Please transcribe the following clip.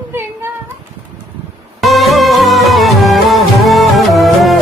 ढेंगा।